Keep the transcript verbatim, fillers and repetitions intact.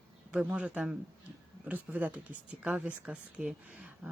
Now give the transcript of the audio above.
Ви можете розповідати якісь цікаві сказки.